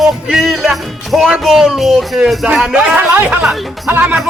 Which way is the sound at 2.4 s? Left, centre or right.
Centre.